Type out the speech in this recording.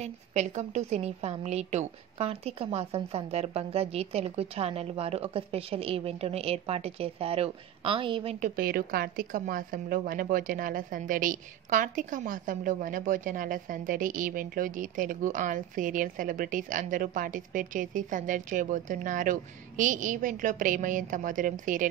Friends, welcome to Cine Family 2. Karthika మాసం సందర్భంగా G Telugu channel వారు ఒక స్పెషల్ ఈవెంట్ను ఏర్పాటు చేశారు. ఆ ఈవెంట్ పేరు కార్తీక మాసంలో వనభోజనాల సందడి. కార్తీక మాసంలో వనభోజనాల సందడి ఈవెంట్లో Zee Telugu all serial celebrities అందరూ పార్టిసిపేట్ చేసి సందడి చేయబోతున్నారు. ఈ ఈవెంట్లో ప్రేమ ఎంత మధురం సీరియల్.